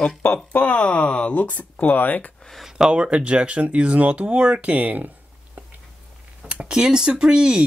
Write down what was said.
Papa, looks like our ejection is not working. Quelle surprise!